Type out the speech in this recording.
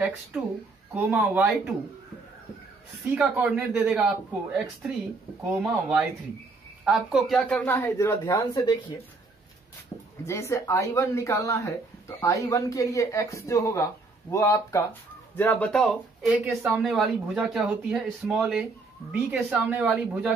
x2, y2, C का coordinate दे देगा आपको x3, y3। आपको क्या करना है जरा ध्यान से देखिए। जैसे I1 निकालना है तो I1 के लिए x जो होगा वो आपका, जरा बताओ A के सामने वाली भुजा क्या होती है, small a, B के सामने वाली भुजा।